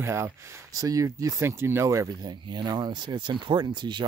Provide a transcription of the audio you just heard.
have. So you think you know everything, you know. It's important to